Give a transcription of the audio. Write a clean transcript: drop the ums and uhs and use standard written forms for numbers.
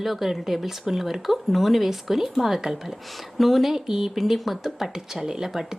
ఒక 2 టేబుల్ స్పూన్ల వరకు నూనె వేసుకొని బాగా కలపాలి. నూనె ఈ పిండికి మొత్తం పట్టించాలి. ఇలా.